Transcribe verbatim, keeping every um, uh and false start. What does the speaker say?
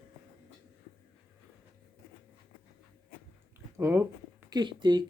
Hop, getdik.